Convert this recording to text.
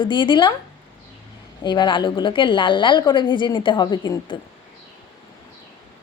দিয়ে দিলাম। এবার আলুগুলোকে লাল লাল করে ভেজে নিতে হবে কিন্তু।